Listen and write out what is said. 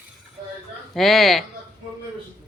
হ্যাঁ।